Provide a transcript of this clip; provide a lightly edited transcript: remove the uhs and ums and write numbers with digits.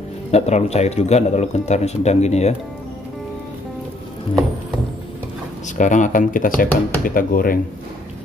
Nggak terlalu cair juga, nggak terlalu kental, ini sedang gini ya. Nih. Sekarang akan kita siapkan untuk kita goreng.